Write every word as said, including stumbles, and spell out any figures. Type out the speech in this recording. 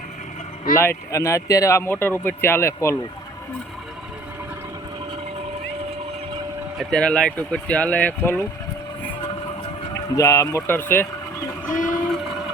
Light. અને અત્યારે આ મોટર ઉપર ચાલે કોલું. અત્યારે લાઇટ ઉપર ચાલે કોલું. જો આ મોટર છે.